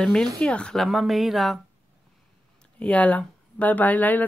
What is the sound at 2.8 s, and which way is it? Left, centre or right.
Speech, centre.